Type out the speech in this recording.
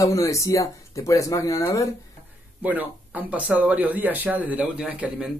Uno decía, después de las imágenes van a ver. Bueno, han pasado varios días ya desde la última vez que alimenté.